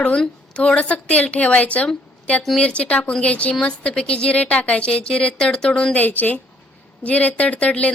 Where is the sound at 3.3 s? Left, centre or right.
Left.